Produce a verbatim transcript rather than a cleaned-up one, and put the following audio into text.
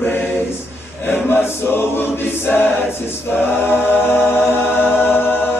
Praise, and my soul will be satisfied.